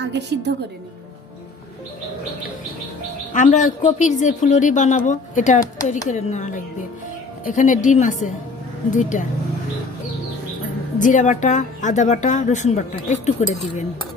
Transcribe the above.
আগে সিদ্ধ করে নিব। আমরা কপির যে ফুলরি বানাবো এটা তৈরি করে নেওয়া লাগবে। এখানে ডিম আছে দুইটা, জিরা বাটা, আদা বাটা, রসুন বাটা একটু করে দিবেন।